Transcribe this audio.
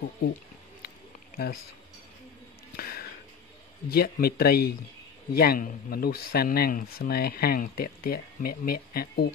ឧ យមេត្រីយ៉ាងមនុស្សសានំស្នេហាំតៈតៈមៈមៈអឧ។